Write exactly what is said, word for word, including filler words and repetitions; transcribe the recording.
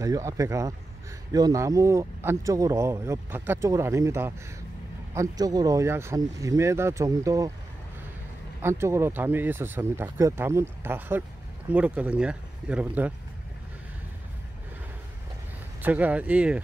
요 앞에가 요 나무 안쪽으로, 요 바깥쪽으로 아닙니다. 안쪽으로 약 한 이 미터 정도 안쪽으로 담이 있었습니다. 그 담은 다 헐, 물었거든요, 여러분들. 제가 이